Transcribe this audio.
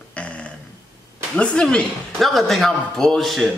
And listen to me. Y'all gonna think I'm bullshit.